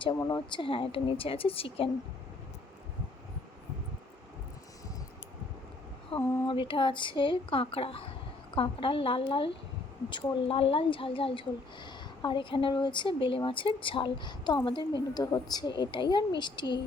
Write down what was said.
মনে হচ্ছে, হ্যাঁ এটা নিচে আছে চিকেন। আর এটা আছে কাঁকড়া, কাঁকড়ার লাল লাল ঝোল, লাল লাল ঝাল ঝাল ঝোল। আর এখানে রয়েছে বেলে মাছের ঝাল। তো আমাদের মেনুতে হচ্ছে এটাই, আর মিষ্টি।